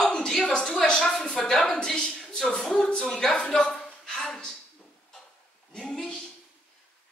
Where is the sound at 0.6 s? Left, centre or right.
Centre.